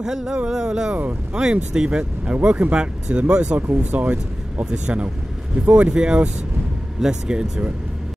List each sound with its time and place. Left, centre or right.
0.0 s speech: centre
3.9 s speech: right